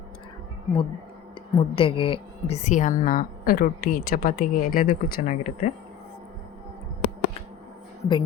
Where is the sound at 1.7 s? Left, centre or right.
Centre.